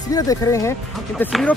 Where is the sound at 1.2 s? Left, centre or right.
Left.